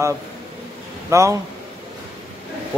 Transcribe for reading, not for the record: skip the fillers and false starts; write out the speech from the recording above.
Nong.